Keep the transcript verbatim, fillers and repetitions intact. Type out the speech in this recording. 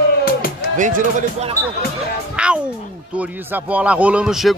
Vem de novo ali, bola cortou. Autoriza a bola rolando, chegou.